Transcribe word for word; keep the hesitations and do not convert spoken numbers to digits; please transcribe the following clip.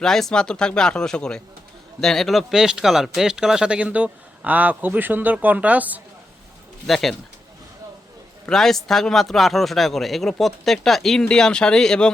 Price মাত্র থাকবে আঠারোশো করে। দেখেন, এটা হলো paste colour, paste colour সাথে কিন্তু খুবই সুন্দর কন্ট্রাস্ট। দেখেন, প্রাইস থাকবে মাত্র আঠারোশো টাকা করে। এগুলো প্রত্যেকটা ইন্ডিয়ান শাড়ি এবং।